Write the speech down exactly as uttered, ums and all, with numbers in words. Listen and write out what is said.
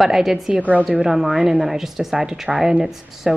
But I did see a girl do it online and then I just decided to try, and it's so